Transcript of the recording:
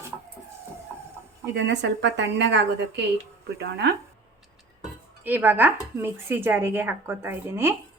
ಇದನ್ನು ಸ್ವಲ್ಪ ತಣ್ಣಗಾಗೋದಕ್ಕೆ ಇಟ್ಬಿಡೋಣ. ಇವಾಗ ಮಿಕ್ಸಿ ಜಾರಿಗೆ ಹಾಕ್ಕೋತಾ ಇದ್ದೀನಿ.